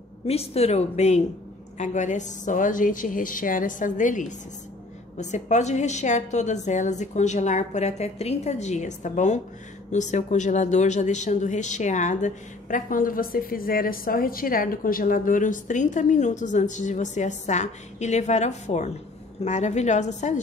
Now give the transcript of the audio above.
Misturou bem? Agora é só a gente rechear essas delícias. Você pode rechear todas elas e congelar por até 30 dias, tá bom? No seu congelador, já deixando recheada, para quando você fizer é só retirar do congelador uns 30 minutos antes de você assar e levar ao forno. Maravilhosa essa